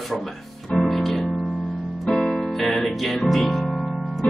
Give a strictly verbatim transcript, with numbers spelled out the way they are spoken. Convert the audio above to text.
From F again, and again D.